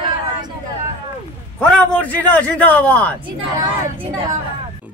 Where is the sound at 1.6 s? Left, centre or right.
Centre.